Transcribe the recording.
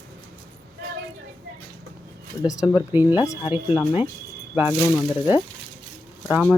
Distemper க்ரீனில் சாரீ ஃபுல்லாமே background வந்துடுது. ராமர்.